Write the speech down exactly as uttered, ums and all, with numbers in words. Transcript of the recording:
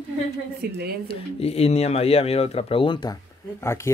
Silencio. Y, y Niña María, mira otra pregunta. Aquí.